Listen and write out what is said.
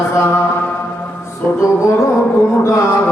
ছোট বড় কোনটা।